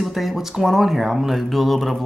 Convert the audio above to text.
What's going on here. I'm gonna do a little bit of